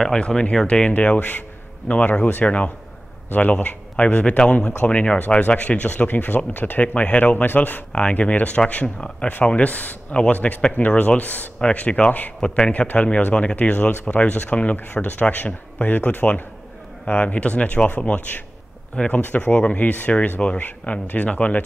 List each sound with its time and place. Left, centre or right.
0.0 s speech: centre; by 2.4 s left
2.4 s speech: left
3.3 s speech: left
3.9 s speech: left
7.9 s speech: left
12.4 s speech: centre
13.3 s speech: centre
13.6 s speech: left
17.0 s speech: left